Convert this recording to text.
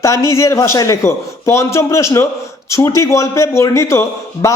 তা নিজের ভাষায় লেখো। পঞ্চম প্রশ্ন, ছুটি গল্পে বর্ণিত।